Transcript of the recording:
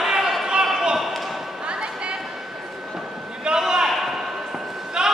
Не давай!